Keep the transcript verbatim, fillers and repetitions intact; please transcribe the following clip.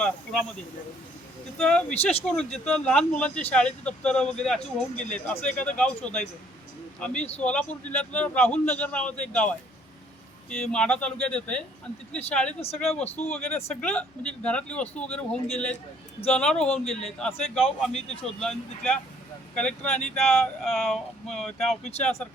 पुरामध्ये, तिथं विशेष करून जिथं लहान मुलांचे शाळेचे दप्तरं वगैरे असे वाहून गेले आहेत, असं एखादं गाव शोधायचं. आम्ही सोलापूर जिल्ह्यातलं राहुल नगर नावाचं एक गाव आहे, ते माढा तालुक्यात येतं आहे आणि तिथले शाळेचं सगळ्या वस्तू वगैरे सगळं, म्हणजे घरातली वस्तू वगैरे वाहून गेले आहेत, जनावरं वाहून गेले आहेत, असं एक गाव आम्ही ते शोधलं आणि तिथल्या कलेक्टर आणि त्या अ, म- त्या ऑफिसच्या सरकार.